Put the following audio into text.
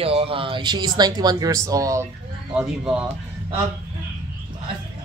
Oh, hi. She is 91 years old. Oh, di ba?